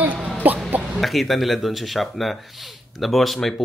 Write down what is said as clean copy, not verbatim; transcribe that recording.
Nakita nila doon sa shop na boss, may